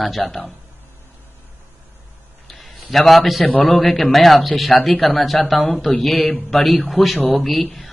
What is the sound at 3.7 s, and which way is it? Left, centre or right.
Speech, centre.